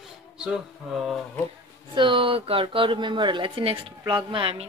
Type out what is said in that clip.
So hope so घरको अरू मेम्बरहरूलाई चाहिँ नेक्स्ट ब्लगमा हामी।